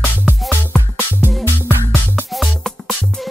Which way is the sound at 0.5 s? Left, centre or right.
Right.